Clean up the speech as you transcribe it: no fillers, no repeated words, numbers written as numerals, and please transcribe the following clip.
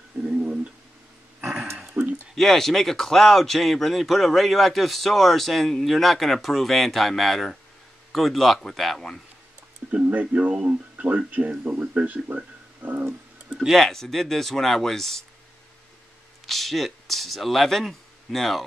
In England. But you Yes, you make a cloud chamber and then you put a radioactive source and you're not going to prove antimatter. Good luck with that one. You can make your own cloud chamber with basically. Yes, I did this when I was, shit, 11? No.